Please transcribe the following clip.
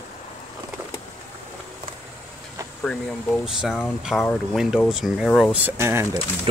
Premium Bose sound, powered windows, mirrors, and